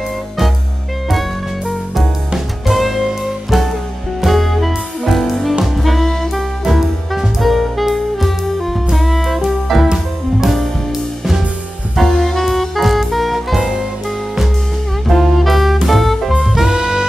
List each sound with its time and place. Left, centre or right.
1.7 s music: centre
4.3 s music: centre
5.8 s saxophone: centre
6.6 s music: centre
12.0 s music: centre
13.6 s music: centre
15.0 s saxophone: centre
15.9 s music: centre
16.6 s saxophone: right